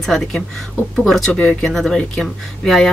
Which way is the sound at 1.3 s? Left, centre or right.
Left.